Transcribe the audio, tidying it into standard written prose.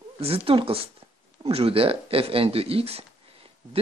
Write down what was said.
زدت ونقصت، موجودة f n de x.